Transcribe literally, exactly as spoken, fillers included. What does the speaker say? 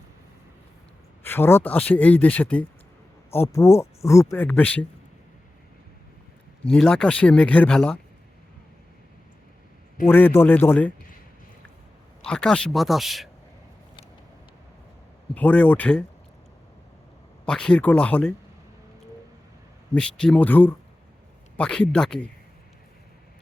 শরৎ আসে এই দেশেতে অপরূপ এক বেশে, নীলাকাশে মেঘের ভেলা ওড়ে দলে দলে, আকাশ বাতাস ভরে ওঠে পাখির কোলাহলে, মিষ্টি মধুর পাখির ডাকে।